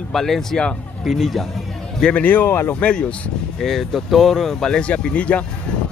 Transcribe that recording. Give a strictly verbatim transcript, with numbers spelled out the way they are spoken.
Valencia Pinilla. Bienvenido a los medios, eh, doctor Valencia Pinilla.